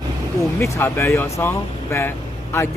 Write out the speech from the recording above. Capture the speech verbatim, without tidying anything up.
อุมิฉาแบยอซองแบอา